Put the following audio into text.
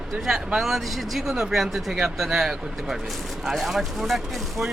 তো বাংলাদেশের যে কোনো প্রান্ত থেকে আপনারা করতে পারবেন। আর আমার প্রোডাক্টের।